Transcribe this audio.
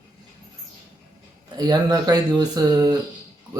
यांना काही दिवस.